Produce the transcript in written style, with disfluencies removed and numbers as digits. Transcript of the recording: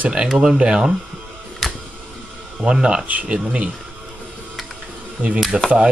And angle them down one notch in the knee, leaving the thigh.